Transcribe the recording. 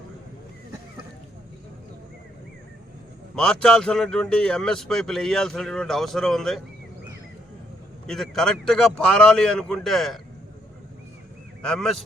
మార్చాల్సినటువంటి MS పైపులు వేయాల్సినటువంటి అవసరం ఉంది. ఇది కరెక్ట్గా పారాలి అనుకుంటే ఎంఎస్.